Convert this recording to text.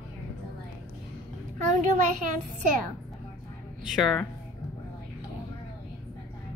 I'm gonna do my hands too. Sure.